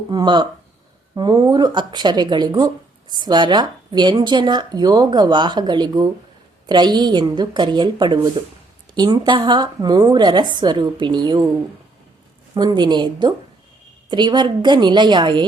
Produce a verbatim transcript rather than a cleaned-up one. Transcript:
ಮ ಮೂರು ಅಕ್ಷರಗಳಿಗೂ ಸ್ವರ ವ್ಯಂಜನ ಯೋಗವಾಹಗಳಿಗೂ ತ್ರಯಿ ಎಂದು ಕರೆಯಲ್ಪಡುವುದು. ಇಂತಹ ಮೂರರ ಸ್ವರೂಪಿಣಿಯು. ಮುಂದಿನೆಯದ್ದು ತ್ರಿವರ್ಗ ನಿಲಯಾಯೈ.